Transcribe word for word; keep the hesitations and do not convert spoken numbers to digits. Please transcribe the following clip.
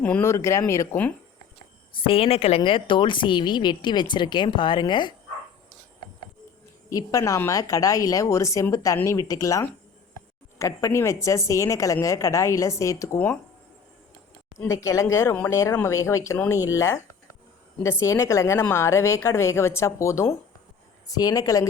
முந்நூறு கிராம் இருக்கும். சேனக்கிழங்க தோல் சீவி வெட்டி வச்சுருக்கேன் பாருங்கள். இப்போ நாம் கடாயில் ஒரு செம்பு தண்ணி விட்டுக்கலாம். கட் பண்ணி வச்ச சேனக்கிழங்க கடாயில் சேர்த்துக்குவோம். இந்த கிழங்கை ரொம்ப நேரம் நம்ம வேக வைக்கணும்னு இல்லை. இந்த சேனக்கிழங்கை நம்ம அரை வேக்காடு வேக வச்சா போதும். சேனக்கிழங்கு.